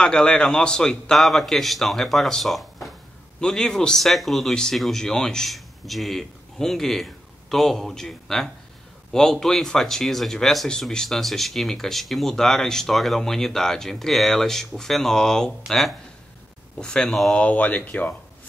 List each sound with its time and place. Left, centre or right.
0.0 s speech: centre
3.3 s speech: centre
17.4 s speech: left